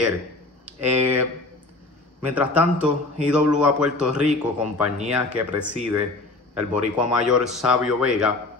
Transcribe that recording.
Mientras tanto, IWA Puerto Rico, compañía que preside el boricua mayor Savio Vega,